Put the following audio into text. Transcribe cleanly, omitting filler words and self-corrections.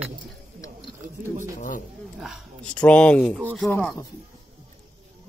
Strong. Strong coffee.